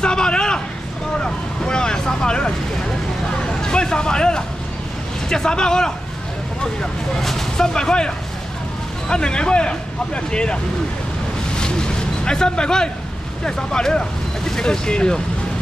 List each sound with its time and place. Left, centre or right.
0.0 s hubbub: left
1.2 s speech: centre
3.6 s speech: centre
7.2 s speech: centre
9.1 s speech: left
11.5 s a sound: left
13.4 s speech: centre